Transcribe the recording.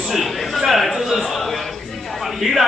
市，再来就是宜兰。